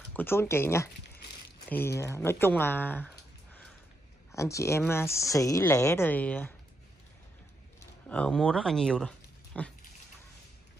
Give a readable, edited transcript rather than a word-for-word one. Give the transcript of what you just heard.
Cô chú anh chị nha. Thì nói chung là anh chị em sỉ lẻ rồi mua rất là nhiều rồi.